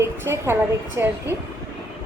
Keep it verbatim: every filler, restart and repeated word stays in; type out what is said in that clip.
দেখছে, খেলা দেখছে আর কি।